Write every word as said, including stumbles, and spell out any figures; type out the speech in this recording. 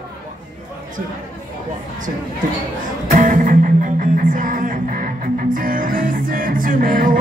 One, two, one, two, three. Do you have the time to listen to me?